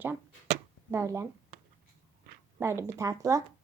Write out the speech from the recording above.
Böyle. Böyle bir tatlı.